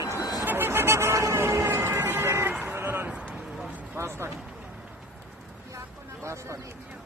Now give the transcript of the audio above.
Baš tako. Baš tako.